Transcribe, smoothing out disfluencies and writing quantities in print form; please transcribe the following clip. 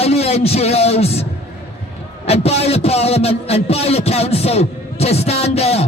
The NGOs and by the Parliament and by the Council to stand there.